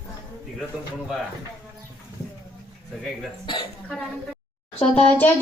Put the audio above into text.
तिकडं तोंड करून बघा सगळ्या इकडंच. स्वतःच्या.